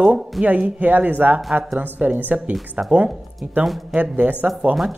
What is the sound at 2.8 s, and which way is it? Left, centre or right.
Speech, right.